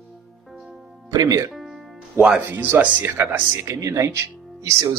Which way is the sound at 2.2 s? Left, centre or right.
Right.